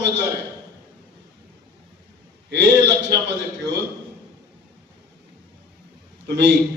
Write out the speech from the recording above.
उमेदवार आहे हे लक्षामध्ये ठेवून तुम्ही.